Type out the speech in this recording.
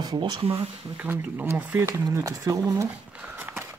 Even losgemaakt. Ik kan nog maar 14 minuten filmen nog.